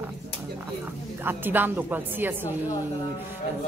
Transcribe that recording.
Attivando qualsiasi